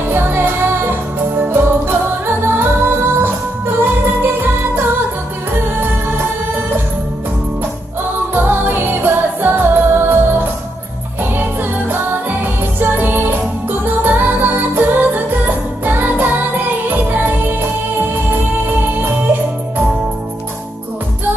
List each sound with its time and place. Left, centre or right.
0.1 s music: right
8.4 s music: right
12.7 s music: right